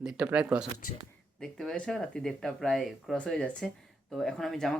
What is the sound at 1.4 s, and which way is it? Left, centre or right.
Speech, centre.